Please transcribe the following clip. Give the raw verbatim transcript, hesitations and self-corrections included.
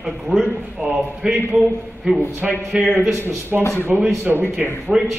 A group of people who will take care of this responsibility so we can preach.